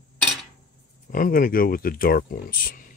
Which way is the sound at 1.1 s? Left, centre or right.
Left.